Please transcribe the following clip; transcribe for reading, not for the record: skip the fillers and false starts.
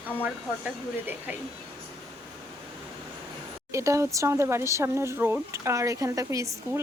আমার ঘরটা ঘুরে দেখাই। এটা হচ্ছে আমাদের বাড়ির সামনের রোড, আর এখানে দেখো স্কুল।